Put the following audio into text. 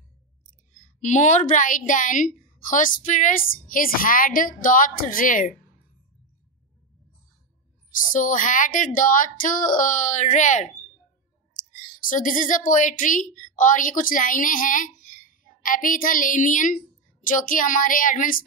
More bright than Hesperus his head doth rear. So head doth rear. So this is the poetry और ये कुछ लाइनें हैं एपिथैलेमियन जो कि हमारे एडमंड।